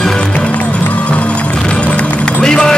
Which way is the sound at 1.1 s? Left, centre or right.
Left.